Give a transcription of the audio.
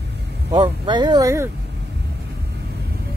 Or right here, right here.